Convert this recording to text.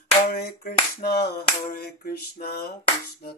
Hare Krishna, Hare Krishna, Krishna.